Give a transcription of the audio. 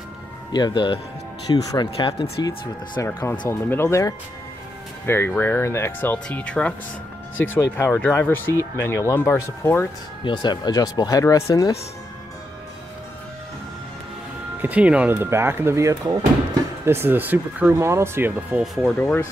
You have the two front captain seats with the center console in the middle there. Very rare in the XLT trucks. Six-way power driver seat, manual lumbar support. You also have adjustable headrests in this. Continuing on to the back of the vehicle, this is a SuperCrew model, so you have the full four doors.